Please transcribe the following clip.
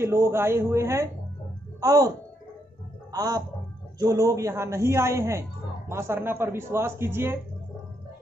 लोग आए हुए हैं और आप जो लोग यहाँ नहीं आए हैं, माँ सरना पर विश्वास कीजिए।